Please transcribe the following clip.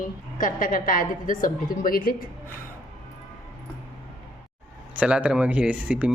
करता करता आधी तिथं संपली. तुम्ही बघितलीत? चला तर मग ही रेसिपी.